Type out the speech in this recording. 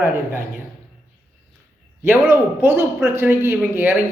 இருக்காங்க, எவ்வளவு பொது பிரச்சனைக்கு இவங்க இறங்கி.